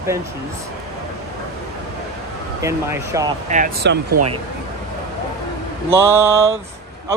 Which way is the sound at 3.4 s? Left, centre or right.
Right.